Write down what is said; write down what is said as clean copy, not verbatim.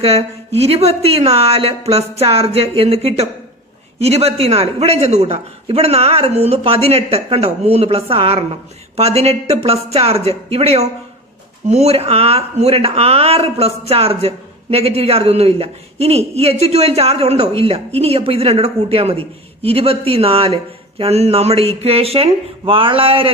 24 plus charge എന്ന് കിട്ടും. 24 ഇവിടെ ചെന്ന് കൂട്ടാം. ഇവിടെ 6 3 18 കണ്ടോ, 3 പ്ലസ് 6 എണ്ണം 18 പ്ലസ് ചാർജ്. ഇവിടെയോ 3 2 6 plus charge, negative charge ഒന്നുമില്ല. ഇനി ഈ H2 charge ഉണ്ടോ? ഇല്ല. ഇനി അപ്പൊ ഇത് രണ്ടുകൂടെ കൂട്ടിയാൽ മതി, 24. നമ്മുടെ ഇക്വേഷൻ വളരെ.